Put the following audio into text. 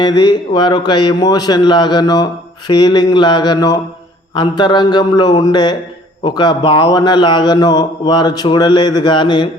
అనేది వారు ఒక ఎమోషన్ లాగానో, ఫీలింగ్ లాగానో, అంతరంగంలో ఉండే ఒక భావన లాగానో వారు చూడలేదు. కానీ.